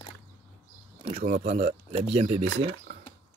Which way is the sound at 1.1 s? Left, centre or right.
Right.